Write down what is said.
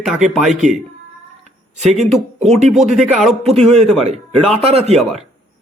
তাকে পায় কে, সে কিন্তু কোটিপতি থেকে আরবপতি হয়ে যেতে পারে রাতারাতি আবার।